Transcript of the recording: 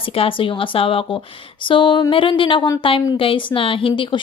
Asikaso yung asawa ko. So, meron din akong time, guys, na hindi ko